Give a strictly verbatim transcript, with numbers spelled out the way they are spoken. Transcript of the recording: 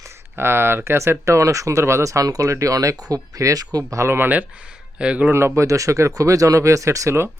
আর ক্যাসেটটাও অনেক সুন্দর বাজে, সাউন্ড কোয়ালিটি অনেক খুব ফ্রেশ, খুব ভালো মানের। এগুলো নব্বই দশকের খুবই জনপ্রিয় সেট ছিল।